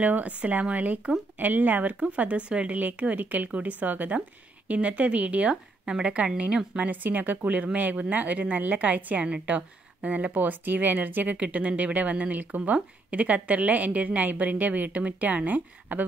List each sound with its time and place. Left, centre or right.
0.0 s speech: right
6.9 s speech: right